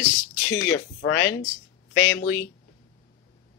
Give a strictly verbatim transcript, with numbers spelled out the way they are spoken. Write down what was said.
To your friends, family,